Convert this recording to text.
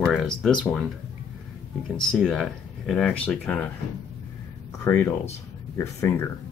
Whereas this one, you can see that it actually kind of cradles your finger.